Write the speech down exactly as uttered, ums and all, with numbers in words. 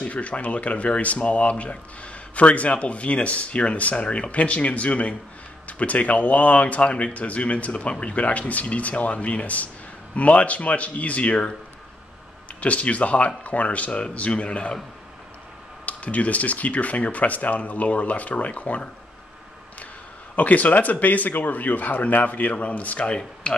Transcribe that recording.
If you're trying to look at a very small object. For example, Venus here in the center, you know, pinching and zooming would take a long time to, to zoom into the point where you could actually see detail on Venus. Much, much easier just to use the hot corners to zoom in and out. To do this, just keep your finger pressed down in the lower left or right corner. Okay, so that's a basic overview of how to navigate around the sky uh,